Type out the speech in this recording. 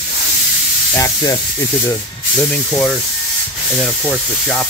Access into the living quarters, and then of course the shop.